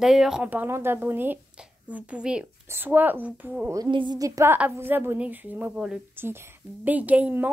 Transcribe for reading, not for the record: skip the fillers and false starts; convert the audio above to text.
D'ailleurs, en parlant d'abonnés, vous pouvez n'hésitez pas à vous abonner, excusez-moi pour le petit bégaiement.